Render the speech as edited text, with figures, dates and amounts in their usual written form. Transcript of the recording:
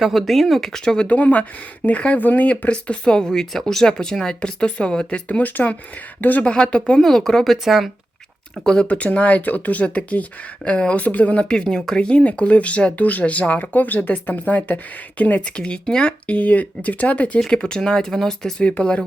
Годинок, якщо ви вдома, нехай вони пристосовуються, уже починають пристосовуватись, тому що дуже багато помилок робиться, коли починають от уже такий, особливо на півдні України, коли вже дуже жарко, вже десь там, знаєте, кінець квітня, і дівчата тільки починають виносити свої пеларгонії.